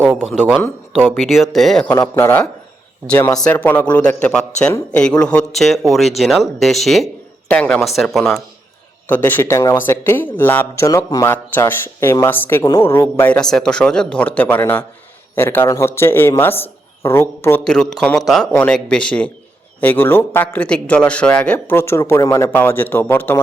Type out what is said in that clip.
ও বন্ধুগণ, তো ভিডিওতে এখন আপনারা যে মাছের পোনাগুলো দেখতে পাচ্ছেন এইগুলো হচ্ছে অরিজিনাল দেশি ট্যাংরা মাছের পোনা। তো দেশি ট্যাংরা মাছ একটি লাভজনক মাছ চাষ। এই মাছকে কোনো রোগ ভাইরাস এত সহজে ধরতে পারে না। এর কারণ হচ্ছে এই মাছ রোগ প্রতিরোধ ক্ষমতা অনেক বেশি। এগুলো প্রাকৃতিক জলাশয়ে আগে প্রচুর পরিমাণে পাওয়া যেত, বর্তমানে।